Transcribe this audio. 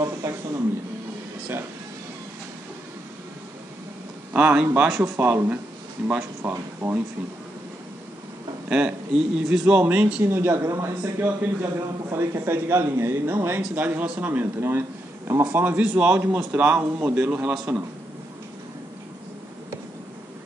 Própria taxonomia, tá certo? Ah, embaixo eu falo, né? Embaixo eu falo. Bom, enfim. E visualmente no diagrama, esse aqui é aquele diagrama que eu falei que é pé de galinha. Ele não é entidade de relacionamento, ele é uma forma visual de mostrar um modelo relacional.